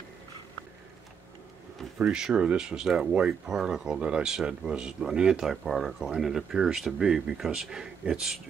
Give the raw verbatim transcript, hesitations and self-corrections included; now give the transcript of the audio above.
I'm pretty sure this was that white particle that I said was an antiparticle, and it appears to be, because it's